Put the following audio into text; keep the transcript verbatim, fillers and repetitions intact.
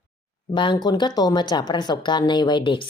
บางคนก็โตมาจากประสบการณ์ในวัยเด็ก